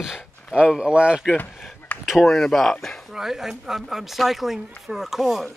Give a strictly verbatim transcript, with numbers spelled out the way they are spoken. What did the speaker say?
Of Alaska, touring about. Right, I'm, I'm, I'm cycling for a cause.